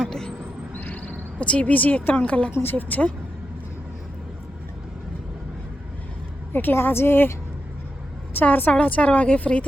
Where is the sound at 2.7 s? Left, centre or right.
Left.